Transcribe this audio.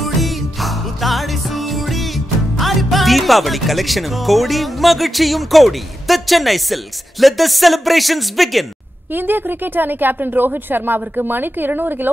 தீபாவளி கலெக்ஷனும் கோடி, மகிழ்ச்சியும் கோடி. The Chennai Silks. Let the celebrations begin. இந்திய கிரிக்கெட் அணி கேப்டன் ரோஹித் சர்மாவிற்கு மணிக்கு 200 கிலோ.